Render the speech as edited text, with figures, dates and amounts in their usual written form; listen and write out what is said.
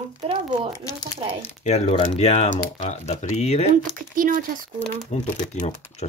Però boh, non saprei. E allora andiamo ad aprire. Un tocchettino ciascuno. Un tocchettino.